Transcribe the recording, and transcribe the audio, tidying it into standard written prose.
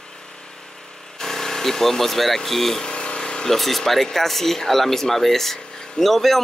Y podemos ver aquí, los disparé casi a la misma vez. No veo.